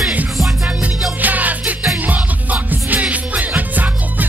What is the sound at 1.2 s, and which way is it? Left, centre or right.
Music, right.